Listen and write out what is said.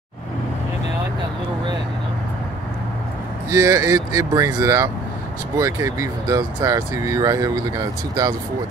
Yeah, man, I like that little red, you know? Yeah, it brings it out. It's your boy KB from Dubs and Tires TV right here. We're looking at a 2014.